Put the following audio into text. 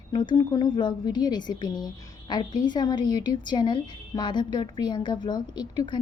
নতুন কোনো vlog video recipe নিয়ে। আর প্লিজ আমার YouTube channel madhav.priyanka vlog একটুখানি।